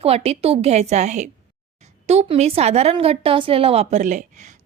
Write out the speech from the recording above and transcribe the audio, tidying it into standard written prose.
वाटी तूप घ्यायचं आहे. तूप मी साधारण घट्ट असलेलं वापरले.